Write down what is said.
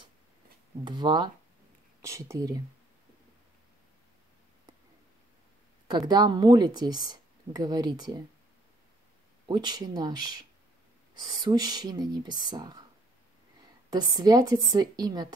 2, 4. Когда молитесь, говорите: Отче наш, сущий на небесах, да святится имя.